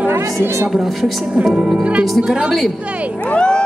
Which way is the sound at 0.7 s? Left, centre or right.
Centre.